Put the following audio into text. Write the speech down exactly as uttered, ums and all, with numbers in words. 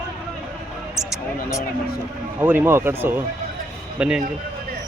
ಅವು ನನ್ನ ಕಟ್ಸು. ಅವು ನಿಮ್ಮ ಕಟ್ಸು. ಬನ್ನಿ ಹಂಗೆ.